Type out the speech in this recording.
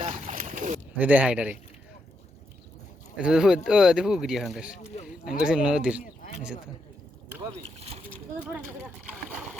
দেখা এটা রে। ও দেখু গিয়ে আমি করছি নদীর নিচে তো।